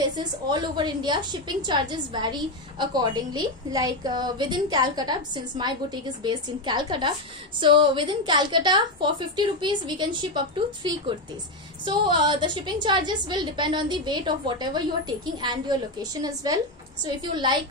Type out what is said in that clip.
Places all over India, shipping charges vary accordingly. Like within Calcutta, since my boutique is based in Calcutta, so within Calcutta for 50 rupees we can ship up to 3 kurtis. So the shipping charges will depend on the weight of whatever you are taking and your location as well. So if you like